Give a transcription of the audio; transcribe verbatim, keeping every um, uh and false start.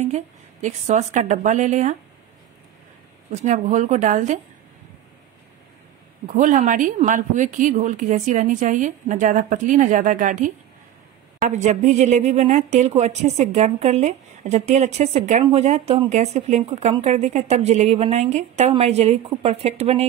एक सॉस का डब्बा ले लें आप, उसमें आप घोल को डाल दें। घोल हमारी मालपुए की घोल की जैसी रहनी चाहिए, न ज़्यादा पतली न ज़्यादा गाढ़ी। आप जब भी जलेबी बनाएं तेल को अच्छे से गर्म कर ले। जब तेल अच्छे से गर्म हो जाए तो हम गैस के फ्लेम को कम कर देंगे, तब जलेबी बनाएंगे, तब हमारी जलेबी खूब परफेक्ट बनेगी।